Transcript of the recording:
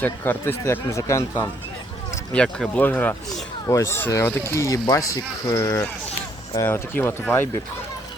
Як артиста, як музиканта, як блогера. Ось отакий басік, отакий от вайбік.